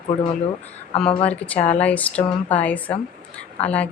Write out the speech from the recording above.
కుడుములు అమ్మవారికి చాలా ఇష్టం పాయసం. అలాగే.